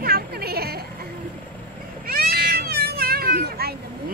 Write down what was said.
ខំគ្នា។